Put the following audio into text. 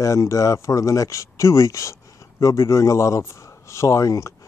And for the next 2 weeks, we'll be doing a lot of sawing.